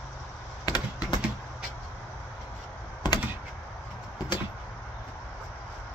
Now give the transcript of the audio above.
(no speech)